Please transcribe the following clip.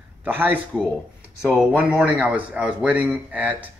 The high school. So one morning I was waiting at